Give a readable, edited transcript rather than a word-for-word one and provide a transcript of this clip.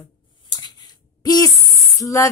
Peace. Love.